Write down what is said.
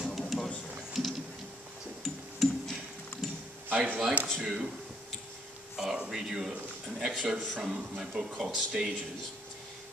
I'd like to read you an excerpt from my book called Stages.